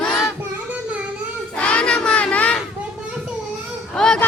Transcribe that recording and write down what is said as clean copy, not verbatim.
ಸ್ಥಾನಮಾನ. ಸ್ಥಾನಮಾನ. ಅವಕಾಶಗಳ.